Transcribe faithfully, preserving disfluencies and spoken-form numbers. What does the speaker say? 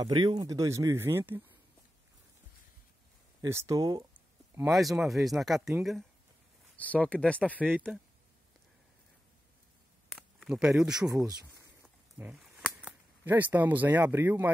Abril de dois mil e vinte, estou mais uma vez na Caatinga, só que desta feita no período chuvoso. Já estamos em abril, mas